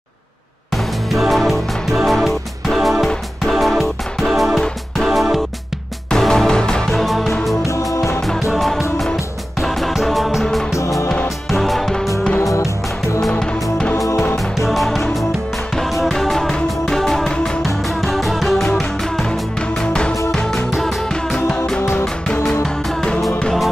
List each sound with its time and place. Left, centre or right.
1.1 s music: centre
6.0 s music: centre
6.9 s music: centre
7.6 s music: left
8.5 s music: centre
10.7 s music: left
11.5 s music: centre
12.4 s music: left
13.4 s music: centre
14.6 s music: centre
22.5 s music: centre